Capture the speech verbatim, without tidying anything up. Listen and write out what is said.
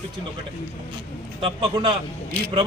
ఇచ్చింది ఒకటే, తప్పకుండా ఈ ప్రభుత్వం.